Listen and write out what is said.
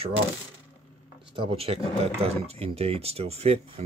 Off. Just double check that that doesn't indeed still fit, and